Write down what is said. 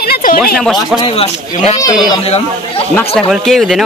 बस्न बस, मास्क त खोल, केही हुँदैन।